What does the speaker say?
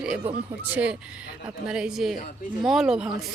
এবং হচ্ছে আপনার এই যে মলও ভাঙছে।